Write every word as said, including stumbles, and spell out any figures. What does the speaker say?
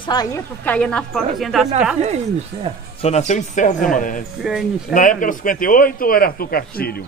Saía, caía nas pobrezinhas das casas. O senhor nasceu em Serra dos Aimorés. É, Na época era cinquenta e oito ou era Arthur Castilho?